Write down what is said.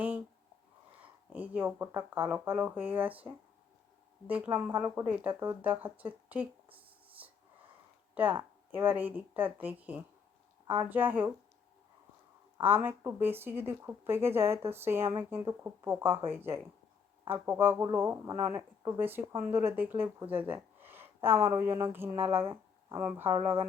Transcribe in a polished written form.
এই যে ওপরটা কালো কালো হয়ে গেছে, দেখলাম ভালো করে, এটা তো দেখাচ্ছে ঠিক টা। এবার এই দিকটা দেখি। আর যাই হোক, আম একটু বেশি যদি খুব পেকে যায় তো সেই আমে কিন্তু খুব পোকা হয়ে যায়। আর পোকাগুলো মানে অনেক একটু বেশিক্ষণ ধরে দেখলে বোঝা যায়। তা আমার ওই জন্য ঘৃণা লাগে, আমার ভালো লাগে না।